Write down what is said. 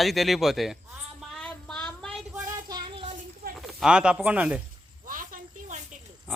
అది తెలియపోతే. మా అమ్మాయిది కూడా ఛానల్లో లింక్ పెట్టు. తప్పకుండా అండి. వాసంతి వంటిల్లు.